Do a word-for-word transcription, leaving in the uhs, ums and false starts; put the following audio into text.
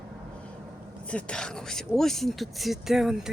Це так ось осінь тут цвіте, вон.